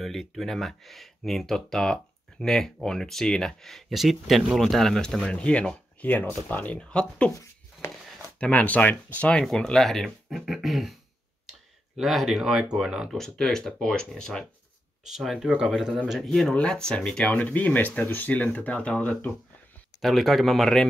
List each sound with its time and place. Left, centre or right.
0.0 s speech: centre
8.4 s speech: centre
9.3 s speech: centre
12.0 s speech: centre
13.1 s speech: centre
15.0 s speech: centre
16.3 s speech: centre
20.0 s speech: centre